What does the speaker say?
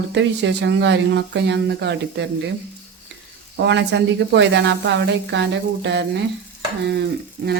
അവിടുത്തെ വിശേഷവും കാര്യങ്ങളൊക്കെ ഞാൻ ഇന്ന് കാട്ടിത്തരുന്നുണ്ട്. ഓണച്ചന്തയ്ക്ക് പോയതാണ്. അപ്പോൾ അവിടെ ഇക്കാന്റെ കൂട്ടുകാരന് ഇങ്ങനെ.